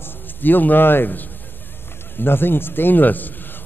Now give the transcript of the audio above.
Steel knives. Nothing stainless.